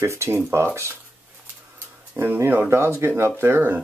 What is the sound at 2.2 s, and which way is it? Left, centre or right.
Speech, right.